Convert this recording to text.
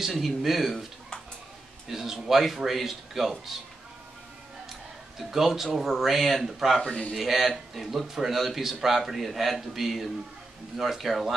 Reason he moved is his wife raised goats. The goats overran the property they had. They looked for another piece of property. It had to be in North Carolina.